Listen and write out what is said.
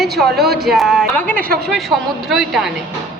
চলো যাই। আমাকে না সবসময় সমুদ্রই টানে।